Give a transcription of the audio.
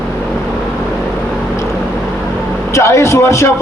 40 वर्ष.